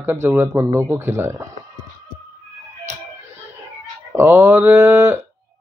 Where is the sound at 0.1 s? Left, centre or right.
Right.